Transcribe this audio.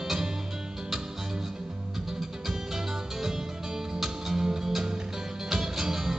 (no speech)